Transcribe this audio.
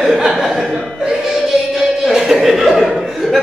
いけいけいけいけ。